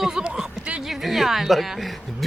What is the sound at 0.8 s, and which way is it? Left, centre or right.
A woman's voice, centre.